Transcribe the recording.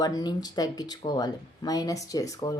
1 inch తగ్గించుకోవాలి, minus చేసుకోవాలి.